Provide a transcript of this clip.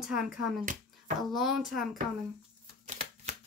Time coming. A long time coming.